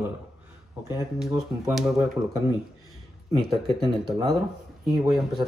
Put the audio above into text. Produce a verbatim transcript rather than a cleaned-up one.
Ok amigos, como pueden ver, voy a colocar mi, mi taquete en el taladro y voy a empezar.